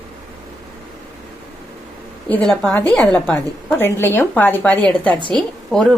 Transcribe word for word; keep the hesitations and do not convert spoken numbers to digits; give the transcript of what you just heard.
இதில் பாதி, அதில் பாதி, ரெண்டுலேயும் பாதி பாதி எடுத்தாச்சு. ஒரு.